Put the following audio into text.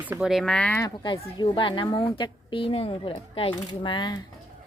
สิบ่ได้มาพ่อไก่สิอยู่บ้านนาโมงจักปีหนึ่งพุ่นแหละพ่อไก่จังสิมา